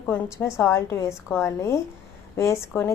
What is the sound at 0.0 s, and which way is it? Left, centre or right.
A woman's voice, centre.